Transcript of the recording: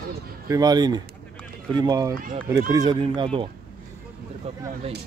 Prima linie. Prima repriză din a doua. Întreb că acum am venit.